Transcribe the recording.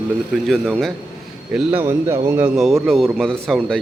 பிரிஞ்சு வந்தவங்க எல்லாம் வந்து அவங்கவுங்க ஊரில் ஒரு மதரசா உண்டாக்கி.